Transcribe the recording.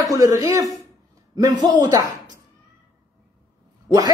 الرغيف من فوق وتحت.